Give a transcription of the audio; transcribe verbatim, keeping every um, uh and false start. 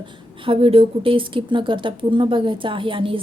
हा व्हिडिओ कुठेही स्किप न करता पूर्ण बघायचा आहे आणि.